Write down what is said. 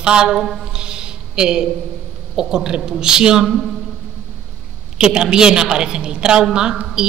Enfado o con repulsión, que también aparece en el trauma.